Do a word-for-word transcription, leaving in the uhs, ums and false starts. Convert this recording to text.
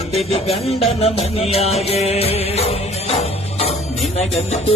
ಗಂಡನ ಮನಿಯಾಗೆ ನಿನಗಂತೂ.